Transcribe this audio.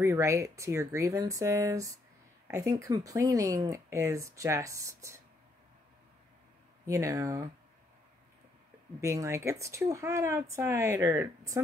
Right to your grievances. I think complaining is just, you know, being like, it's too hot outside or